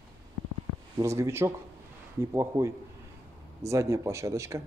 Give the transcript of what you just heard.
Брызговичок неплохой. Задняя площадочка.